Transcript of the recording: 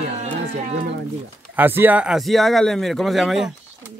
Gracias, Dios me la bendiga. Así, así hágale, mire, ¿cómo se llama ella?